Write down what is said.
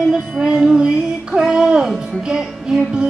The friendly crowd, forget your blue.